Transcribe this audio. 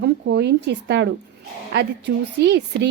కోయించి ఇస్తాడు. అది చూసి శ్రీ.